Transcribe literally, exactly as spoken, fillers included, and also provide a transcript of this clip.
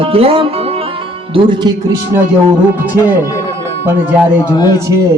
કેમ? દૂરથી કૃષ્ણ જેવું રૂપ છે, પણ જ્યારે જુએ છે.